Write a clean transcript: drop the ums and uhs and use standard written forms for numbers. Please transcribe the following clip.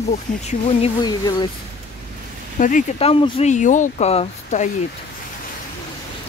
Бог, ничего не выявилось. Смотрите, там уже елка стоит.